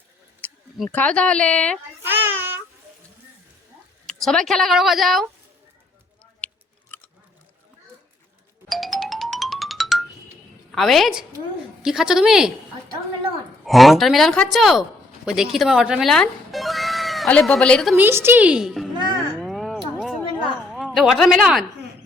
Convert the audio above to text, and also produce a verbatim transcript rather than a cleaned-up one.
খাও তাহলে। সবাই খেলা করো, যাও। আবেজ, কি খাচ্ছ তুমি? ওয়াটারমেলন খাচ্ছ? ওই দেখি তোমার ওয়াটারমেলন। আরে বাবা, এটা তো মিষ্টি। এটা ওয়াটারমেলন।